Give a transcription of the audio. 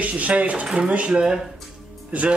6 i myślę, że